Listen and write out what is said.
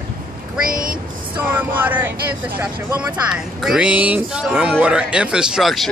Green stormwater infrastructure. One more time. Green stormwater infrastructure.